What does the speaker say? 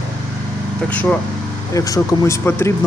Так що, якщо комусь потрібно,